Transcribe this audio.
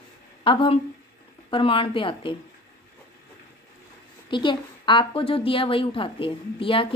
अब हम प्रमाण पे आते हैं, ठीक है। आपको जो दिया वही उठाते हैं। दिया।